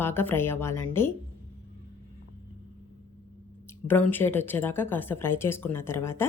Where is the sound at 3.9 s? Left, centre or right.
Centre.